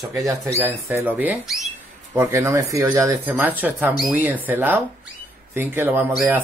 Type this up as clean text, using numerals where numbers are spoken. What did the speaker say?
Que ya esté ya en celo bien, porque no me fío ya de este macho, está muy encelado, así que lo vamos a dejar.